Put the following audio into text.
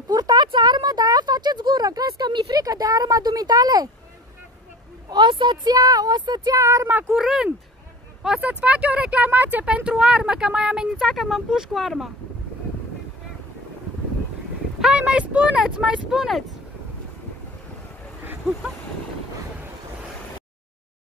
Purtați armă, de-aia faceți gură. Crezi că mi-e frică de arma dumitale? O să-ți ia arma curând. O să-ți fac eu reclamație pentru armă, că m-ai amenințat că mă împușc cu arma. Hai, mai spuneți, mai spuneți!